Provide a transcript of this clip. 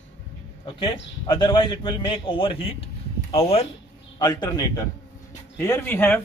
Okay, otherwise it will make overheat our alternator. Here we have